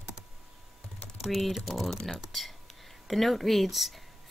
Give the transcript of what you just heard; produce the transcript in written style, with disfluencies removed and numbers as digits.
Read old note. The note reads,